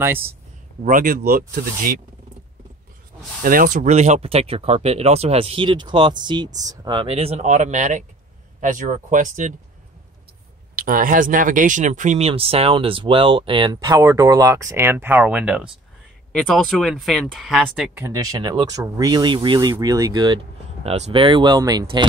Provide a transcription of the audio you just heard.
Nice rugged look to the Jeep. And they also really help protect your carpet. It also has heated cloth seats. It is an automatic, as you requested. It has navigation and premium sound as well, and power door locks and power windows. It's also in fantastic condition. It looks really, really, really good. It's very well maintained.